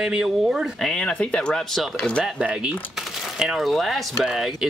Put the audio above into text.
Award. And I think that wraps up that baggie. And our last bag is